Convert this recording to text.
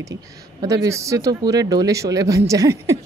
थी, मतलब इससे तो पूरे डोले शोले बन जाए।